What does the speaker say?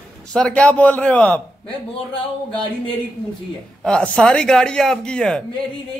Sir क्या बोल रहे हो आप? मैं बोल रहा हूँ गाड़ी मेरी कौन सी है? सारी गाड़ी आपकी है। मेरी नहीं।